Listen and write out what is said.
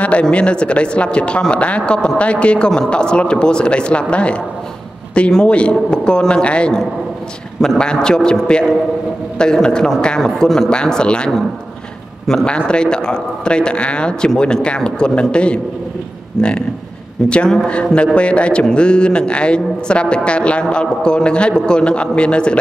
ដែលមាននៅសេចក្តីស្លាប់ជាធម្មតា ក៏ប៉ុន្តែគេក៏មិនតក់ស្លុតចំពោះសេចក្តីស្លាប់ដែរ។ ទី1 បុគ្គលនឹងឯងមិនបានជាប់ជំពាក់ទៅនៅក្នុងកាមគុណ មិនបានស្រឡាញ់ មិនបានត្រេកត្រអាលជាមួយនឹងកាមគុណនឹងទេណា។ អញ្ចឹងនៅពេលដែលជំងឺនឹងឯងស្រាប់តែកើតឡើងដល់បុគ្គលនឹងហើយ បុគ្គលនឹងអត់មាននៅសេចក្តី